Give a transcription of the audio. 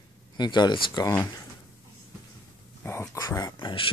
Thank God it's gone. Oh crap.